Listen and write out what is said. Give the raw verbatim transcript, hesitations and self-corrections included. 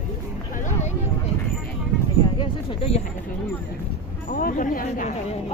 係咯，你應該因為商場都要行入去好遠嘅。哦，咁樣㗎。